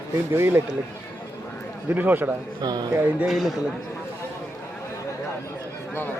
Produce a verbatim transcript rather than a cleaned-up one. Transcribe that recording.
এই লাইটটা লাগে জিনিস সমস্যাটা। হ্যাঁ। এই লাইটটা লাগে।